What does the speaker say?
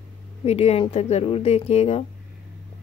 Video and तक ज़रूर देखिएगा।